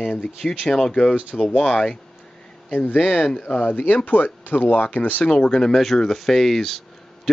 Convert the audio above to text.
And the Q channel goes to the Y, and then the input to the lock and the signal we're going to measure the phase